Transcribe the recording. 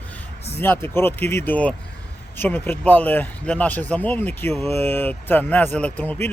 Зняти коротке відео, що ми придбали для наших замовників. Це не з електромобілів.